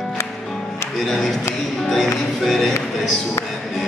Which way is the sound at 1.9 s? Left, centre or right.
Centre.